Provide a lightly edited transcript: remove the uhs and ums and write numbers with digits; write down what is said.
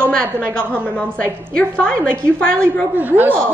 So mad. Then I got home, my mom's like, you're fine. Like, you finally broke a rule.